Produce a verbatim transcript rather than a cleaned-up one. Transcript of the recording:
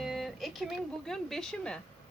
Ekim'in bugün beşi mi?